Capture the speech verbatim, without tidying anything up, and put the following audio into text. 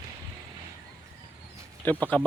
Ito pakaba.